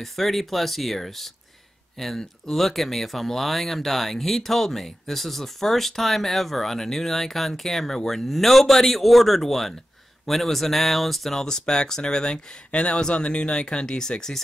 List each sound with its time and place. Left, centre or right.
0.0 s speech: centre
11.3 s speech: centre